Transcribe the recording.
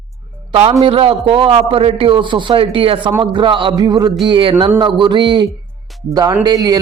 ತಾಮಿರ cooperative ಸೊಸೈಟಿಯ ಸಮಗ್ರ ಅಭಿವೃದ್ಧಿಯೇ ನನ್ನ ಗುರಿ. ದಾಂಡೇಲಿಯಲ್ಲಿ.